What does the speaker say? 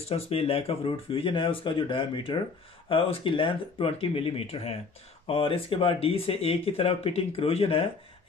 Distance पे lack of root fusion है, उसका जो डायमीटर उसकी लेंथ 20 मिलीमीटर है। और इसके बाद डी से ए की तरफ पिटिंग कोरोजन है।